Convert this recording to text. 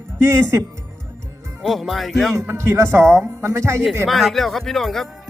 20 โอ้มาอีกแล้ว มันขีดละ2มันไม่ใช่21 มา นะครับ อีกแล้วครับพี่น้องครับ